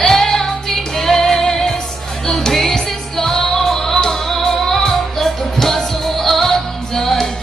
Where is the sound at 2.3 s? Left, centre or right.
Centre.